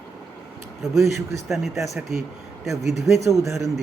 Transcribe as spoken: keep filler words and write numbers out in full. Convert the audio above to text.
प्रभू येशू ख्रिस्तांनी त्यासाठी त्या विधवेचं उदाहरण दिलं.